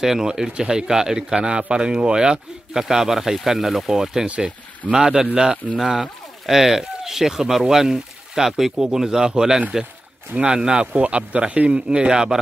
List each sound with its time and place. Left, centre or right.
0.0 s a man's voice: centre